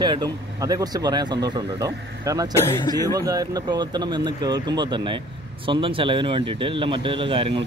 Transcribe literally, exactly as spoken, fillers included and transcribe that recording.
തീർച്ചയായിട്ടും അതേക്കുറിച്ച് പറയാൻ സന്തോഷമുണ്ട് കേട്ടോ. കാരണം വെച്ചാൽ ജീവകാരുണ്യ പ്രവർത്തനം എന്ന് കേൾക്കുമ്പോൾ തന്നെ സ്വന്തം ചെലവിന് വേണ്ടിയിട്ട് അല്ല മറ്റു കാര്യങ്ങൾക്ക്.